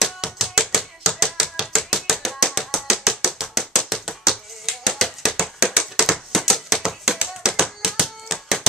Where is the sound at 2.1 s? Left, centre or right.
Centre.